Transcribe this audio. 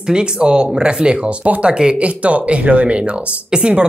Clics o reflejos. Posta que esto es lo de menos. Es importante.